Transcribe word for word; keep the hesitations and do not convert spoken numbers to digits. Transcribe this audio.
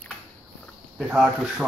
Bit hard to